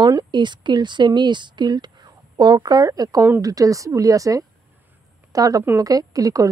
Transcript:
Non Skilled Semi Skilled Worker Account Details বুলি আছে, তাত আপোনালোকে ক্লিক কৰি।